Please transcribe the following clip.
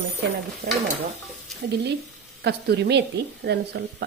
ಚೆನ್ನಾಗಿ ಫ್ರೈ ಮಾಡುವ. ಹಾಗೆ ಇಲ್ಲಿ ಕಸ್ತೂರಿ ಮೇಥಿ, ಅದನ್ನು ಸ್ವಲ್ಪ.